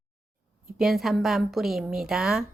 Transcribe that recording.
입변 3반 뿌리입니다.